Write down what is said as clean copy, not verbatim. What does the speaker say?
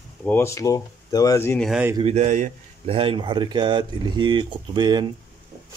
وبوصله توازي نهاية في بداية لهاي المحركات اللي هي قطبين.